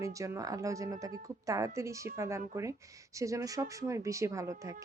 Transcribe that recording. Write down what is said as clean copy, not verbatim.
জন্য আল্লাহ যেন তাকে খুব তাড়াতাড়ি শিফা দান করে, সে যেন সবসময় বেশি ভালো থাকে।